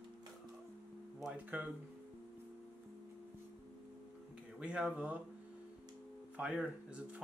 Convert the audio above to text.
White code. Okay, we have a fire. Is it